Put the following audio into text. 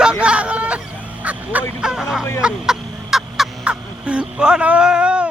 ఓ ఇటు పోయారు.